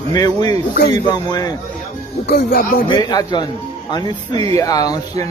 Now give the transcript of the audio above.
Mé wi, si i ban mwen. Ou ké rivé a bandé. Mé atann, an ni fi a ansyen